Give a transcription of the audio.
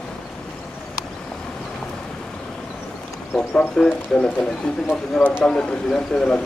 Por parte del excelentísimo señor alcalde presidente de la